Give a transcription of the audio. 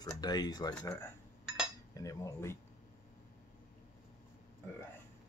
For days like that, and it won't leak.